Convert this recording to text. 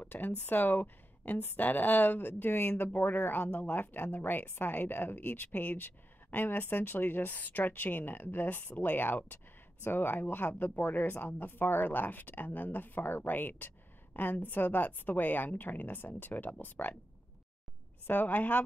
And so instead of doing the border on the left and the right side of each page, I'm essentially just stretching this layout. So I will have the borders on the far left and then the far right. And so that's the way I'm turning this into a double spread. So I have